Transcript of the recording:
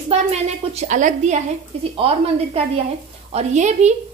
इस बार मैंने कुछ अलग दिया है, किसी और मंदिर का दिया है, और ये भी।